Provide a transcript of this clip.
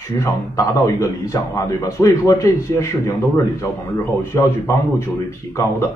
徐成达到一个理想化，对吧？所以说这些事情都是李霄鹏日后需要去帮助球队提高的。